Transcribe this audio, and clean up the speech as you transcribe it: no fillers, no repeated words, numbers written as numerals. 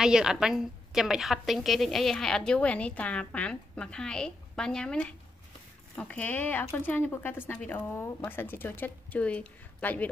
ហើយយើងអត់បាញ់ចាំបាច់ហត់ទិញគេទិញអីហើយអត់យូរទេអានេះតាបានមួយខែអីបានញ៉ាំឯណា។ OK អរគុណច្រើនចំពោះការទស្សនាវីដេអូបើសិនជាចូលចិត្តជួយ like។